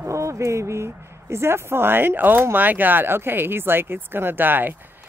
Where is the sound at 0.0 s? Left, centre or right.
Right.